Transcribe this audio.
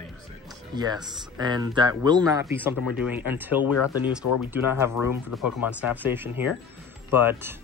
Yes, and that will not be something we're doing until we're at the new store. We do not have room for the Pokemon Snap Station here, but